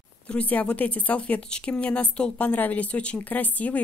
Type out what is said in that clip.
Друзья, вот эти салфеточки мне на стол понравились, очень красивые.